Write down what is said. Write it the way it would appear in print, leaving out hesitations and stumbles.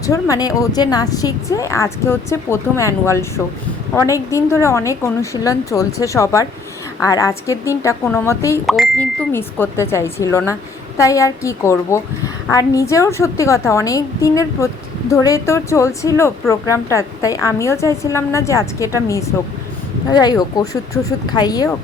মানে ও যে নাচ শিখছে, আজকে হচ্ছে প্রথম অ্যানুয়াল শো। অনেক দিন ধরে অনেক অনুশীলন চলছে সবার, আর আজকের দিনটা কোনো মতেই ও কিন্তু মিস করতে চাইছিল না, তাই আর কি করব। আর নিজেও সত্যি কথা অনেক দিনের ধরে তো চলছিল প্রোগ্রামটা, তাই আমিও চাইছিলাম না যে আজকে এটা মিস হোক। যাই হোক, ওষুধ টষুধ খাইয়ে।